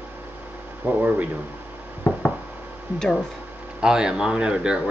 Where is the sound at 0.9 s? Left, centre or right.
Right.